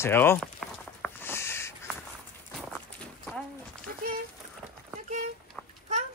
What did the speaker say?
세요. 슈키, 슈키.